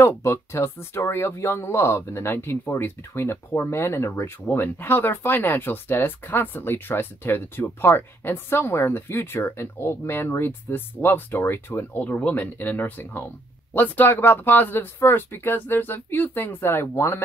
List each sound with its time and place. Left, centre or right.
0.0 s speech: left
12.0 s speech: left